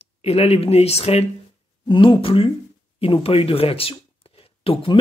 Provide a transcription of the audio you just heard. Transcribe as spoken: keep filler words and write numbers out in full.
Et là, les Bnei Israël non plus, ils n'ont pas eu de réaction. Donc